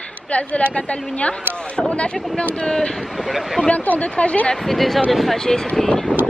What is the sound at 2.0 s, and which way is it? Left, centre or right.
Speech, left.